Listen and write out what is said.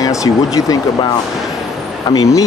Ask you, what'd you think about, I mean, me